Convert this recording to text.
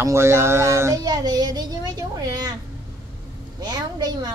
Rồi đi thì đi với mấy chú này nè. Mẹ không đi mà.